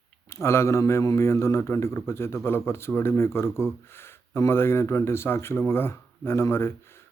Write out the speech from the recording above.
అలాగన మేము మీ యందున్నటువంటి కృపచేత బలపరచబడి మీ కొరకు నమ్మదగినటువంటి సాక్షులముగా నేను మరి.